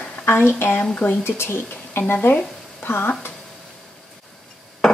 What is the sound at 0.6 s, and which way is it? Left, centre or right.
Speech, left.